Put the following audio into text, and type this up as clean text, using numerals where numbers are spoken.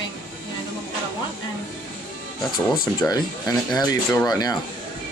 You know, the look that I want. And that's awesome, Jodie. And how do you feel right now?